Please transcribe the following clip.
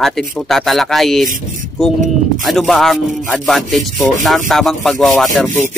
Atin pong tatalakayin kung ano ba ang advantage po ng tamang pagwa-waterproofing.